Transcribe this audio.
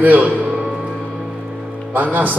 De hoy van a